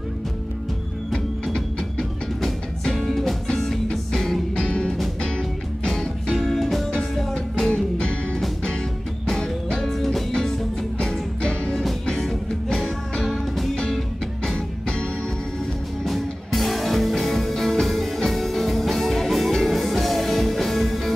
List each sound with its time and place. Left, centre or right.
1.1 s music: centre
5.9 s music: centre
7.7 s music: centre
16.0 s music: centre